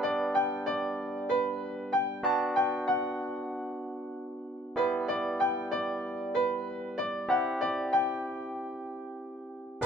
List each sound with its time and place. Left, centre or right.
0.0 s music: centre
2.2 s music: centre
4.7 s music: centre